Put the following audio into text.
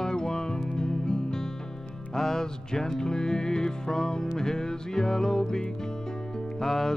One, as gently from his yellow beak as.